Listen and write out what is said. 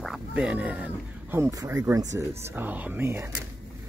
Rob Bennett, home fragrances. Oh man.